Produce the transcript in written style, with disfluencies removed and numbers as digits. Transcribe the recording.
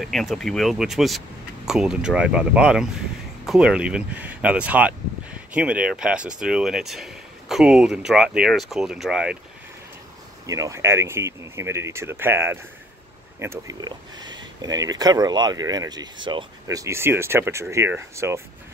The enthalpy wheel, which was cooled and dried by the bottom, cool air leaving. Now this hot, humid air passes through and it's cooled and dry. The air is cooled and dried, you know, adding heat and humidity to the pad, enthalpy wheel. And then you recover a lot of your energy. So you see there's temperature here. So if